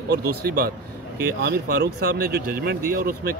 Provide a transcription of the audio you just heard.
और दूसरी बात कि आमिर फारूक साहब ने जो जजमेंट दी और उसमें।